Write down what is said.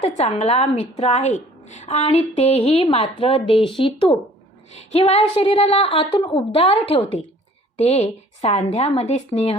चांगला मित्र आहे आणि तेही मात्र देशी तूप. हिवाळ्यात शरीराला आतून उबदार ठेवते. ते सांध्यामध्ये स्नेह.